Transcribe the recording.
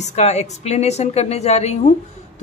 इसका एक्सप्लेनेशन करने जा रही हूँ।